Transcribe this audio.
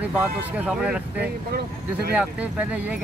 बात उसके सामने रखते, जिसने आते पहले ये।